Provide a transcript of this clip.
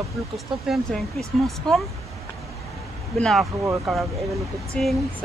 Little stuff dem, so when Christmas come, we nuh have to worry 'cause we have every little thing. So